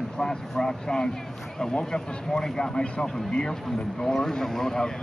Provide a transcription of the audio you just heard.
Classic rock songs. I woke up this morning, got myself a beer from the Doors at Roadhouse.